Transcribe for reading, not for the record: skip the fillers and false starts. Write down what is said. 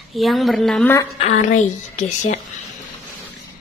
Yang bernama Arei guys ya.